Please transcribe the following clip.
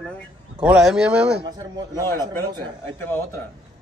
¿Cómo la ve, mi MM? Más hermosa. No, espérate, ahí te va otra.